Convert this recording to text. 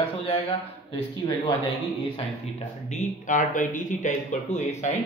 हो जाएगा, तो इसकी वैल्यू आ जाएगी a sine theta, d r by d theta equal to a sine।